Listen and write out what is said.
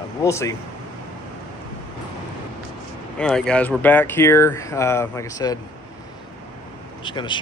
We'll see. All right, guys, we're back here. Like I said, I'm just gonna